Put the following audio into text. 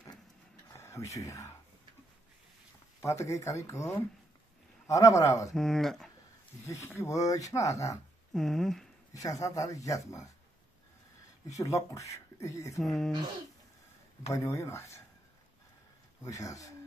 وٕچھِو جناب۔ پَتہٕ گٔے کَرٕنۍ کٲم۔ آو نا برابر؟ نہ۔ یہِ وٲج چھِنہ آسان۔ یہِ چھِ آسان تَرٕنۍ یَتھ منٛز۔ یُس یہِ لۄکُٹ چھُ، یہِ یِتھ پٲٹھۍ۔ بَنیو یہِ اَتھ۔ وٕچھ حظ۔